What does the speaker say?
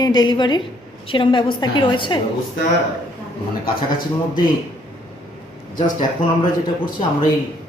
ডেলিভারির সেরকম ব্যবস্থা কি রয়েছে? ব্যবস্থা মানে কাছাকাছির মধ্যেই। জাস্ট এখন আমরা যেটা করছি, আমরাই।